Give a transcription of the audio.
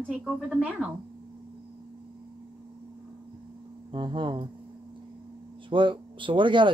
Take over the mantle. Uh-huh. So what I gotta